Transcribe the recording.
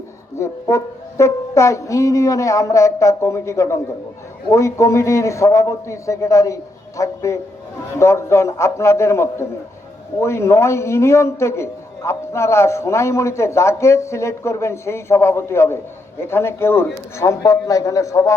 যে প্রত্যেকটা ইউনিয়নে আমরা একটা কমিটি গঠন করব। ওই কমিটির সভাপতি সেক্রেটারি থাকবে 10 জন আপনাদের মাধ্যমে। ওই 9 ইউনিয়ন থেকে আপনারা সোনাইমুড়িতে যাকে সিলেক্ট করবেন সেই সভাপতি হবে। এখানে কেউ সম্পদ না, এখানে সবাই।